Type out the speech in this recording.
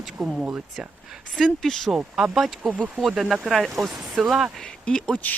Батько молиться. Син пішов, а батько виходить на край села і.